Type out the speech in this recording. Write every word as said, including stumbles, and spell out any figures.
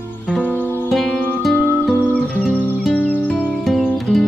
(no speech)